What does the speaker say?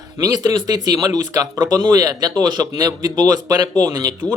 Міністр юстиції Малюська пропонує для того, щоб не відбулось переповнення тюрем.